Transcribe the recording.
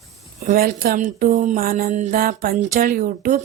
Welcome to Mananda Panchal YouTube.